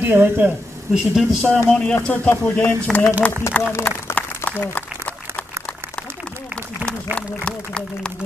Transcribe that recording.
Idea right there. We should do the ceremony after a couple of games when we have more people out here. So, Uncle Joe gets the biggest round of applause of everybody.